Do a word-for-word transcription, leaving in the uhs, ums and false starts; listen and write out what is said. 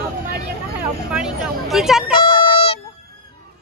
Kitchen का सामान।